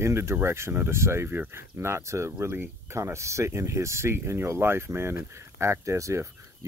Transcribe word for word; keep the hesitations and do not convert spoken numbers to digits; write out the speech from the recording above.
In the direction of the Savior, not to really kind of sit in his seat in your life, man, and act as if,